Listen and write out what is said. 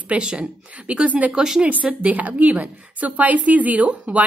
Expression, because in the question itself they have given. So 5C0, 1.